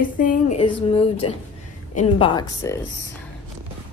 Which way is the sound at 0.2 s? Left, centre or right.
Left.